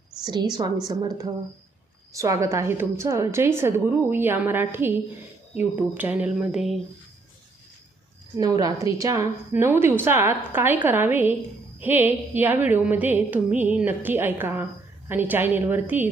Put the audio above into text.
श्री स्वामी समर्थ. स्वागत आहे तुमचं जय सद्गुरू या मराठी यूट्यूब चॅनलमध्ये. नवरात्रीच्या 9 दिवसात काय करावे हे या व्हिडिओमध्ये तुम्ही नक्की ऐका आणि चॅनेलवरती.